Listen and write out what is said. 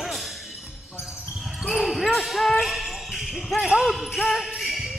Yeah, Shay. He can't hold you, Shay.